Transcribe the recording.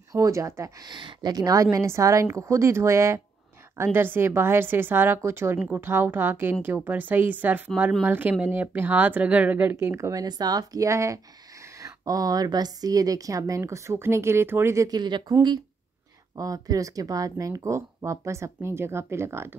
हो जाता है। लेकिन आज मैंने सारा इनको खुद ही धोया है, अंदर से बाहर से सारा कुछ, और इनको उठा उठा के इनके ऊपर सही सर्फ मल मल के मैंने अपने हाथ रगड़ रगड़ के इनको मैंने साफ़ किया है। और बस ये देखें, अब मैं इनको सूखने के लिए थोड़ी देर के लिए रखूँगी और फिर उसके बाद मैं इनको वापस अपनी जगह पे लगा दूँ।